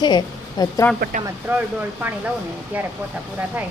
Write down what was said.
છે. ત્રણ પટ્ટામાં ત્રણ ડોલ પાણી લઉં ને ત્યારે પોતા પૂરા થાય.